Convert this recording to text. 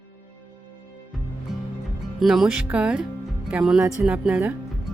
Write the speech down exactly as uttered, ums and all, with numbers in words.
নমস্কার, কেমন আছেন আপনারা?